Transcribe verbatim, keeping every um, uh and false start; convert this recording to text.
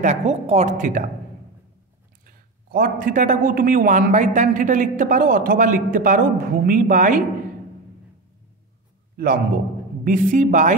দেখো কট থিটা। কট থিটাটাকেও তুমি one by tan theta লিখতে পারো, অথবা লিখতে পারো ভূমি বাই লম্ব, বিসি বাই।